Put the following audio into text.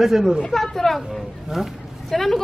Se noro. Pa toro. Ha? Sena.